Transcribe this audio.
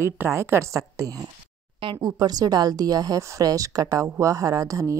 Try कर सकते हैं। एंड ऊपर से डाल दिया है फ्रेश कटा हुआ हरा धनिया।